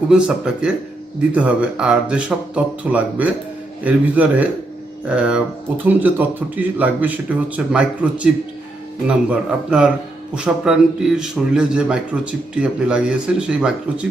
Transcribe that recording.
Documents আপনাকে দিতে হবে। আর যেসব তথ্য লাগবে এর ভিতরে প্রথম যে তথ্যটি লাগবে সেটি হচ্ছে মাইক্রোচিপ নাম্বার। আপনার পোষা প্রাণীটির শরীরে যে মাইক্রোচিপটি আপনি লাগিয়েছেন সেই মাইক্রোচিপ।